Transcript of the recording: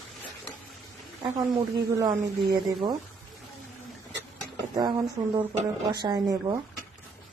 এখন মুরগিগুলো আমি দিয়ে দেব। তো এখন সুন্দর করে কষায় নেব।